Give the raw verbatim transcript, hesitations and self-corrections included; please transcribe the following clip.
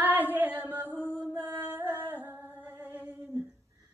I am a woman.